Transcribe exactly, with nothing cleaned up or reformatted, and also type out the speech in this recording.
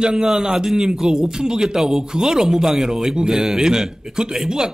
장관 아드님 그 오픈북 했다고 그걸 업무방해로 외국에 네. 외국 네. 그것도 외국.